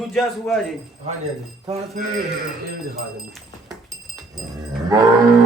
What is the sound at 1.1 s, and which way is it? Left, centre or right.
Speech, right.